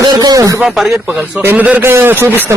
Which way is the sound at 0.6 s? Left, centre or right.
Centre.